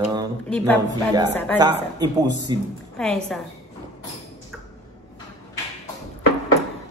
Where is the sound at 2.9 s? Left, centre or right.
Centre.